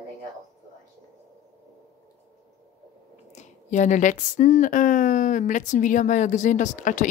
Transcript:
Menge auszuweichen. Ja, im letzten Video haben wir ja gesehen, dass Altair